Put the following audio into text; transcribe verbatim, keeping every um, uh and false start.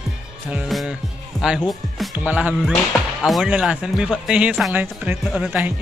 तर I hope तुम्हाला हा व्हिडिओ आवडलेला असेल. मी फक्त हे सांगायचा प्रयत्न करत आहे.